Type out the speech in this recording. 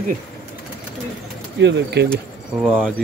ये देखें जी। वाह जी।